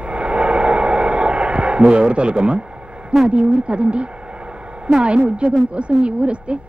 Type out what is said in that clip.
నువ్వెవరు తాలూకమ్మా? మాది ఈ ఊరు కాదండి. మా ఆయన ఉద్యోగం కోసం ఈ ఊరు వస్తే.